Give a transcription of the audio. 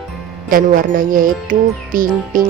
Dan warnanya itu pink-pink.